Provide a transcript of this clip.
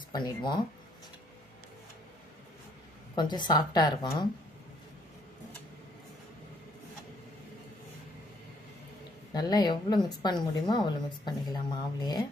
பண்ணிடுவோம். கொஞ்சம் சாஃப்டாக இருக்கும். நல்லா எவ்வளோ மிக்ஸ் பண்ண முடியுமோ அவ்வளோ மிக்ஸ் பண்ணிக்கலாம் மாவுலேயே.